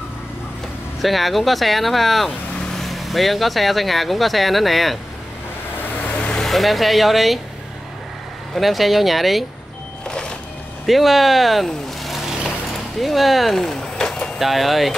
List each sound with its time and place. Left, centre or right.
1.0 s speech: centre
5.8 s vehicle: left
6.3 s speech: centre
8.5 s speech: centre
10.0 s music: centre
10.9 s speech: centre
14.4 s speech: centre